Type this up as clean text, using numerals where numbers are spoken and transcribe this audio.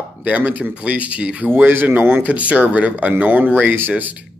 The Edmonton police chief, who is a known conservative, a known racist.